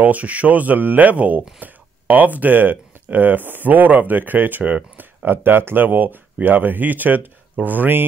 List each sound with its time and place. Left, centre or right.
0.0 s speech: right